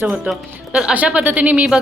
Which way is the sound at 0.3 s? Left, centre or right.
Right.